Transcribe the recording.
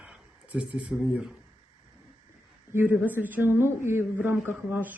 Це цей сувенір. Юрій Васильович, ну і в рамках вашого.